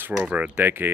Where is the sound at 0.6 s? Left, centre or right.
Right.